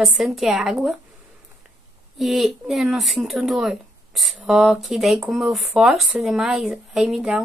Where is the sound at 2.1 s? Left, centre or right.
Centre.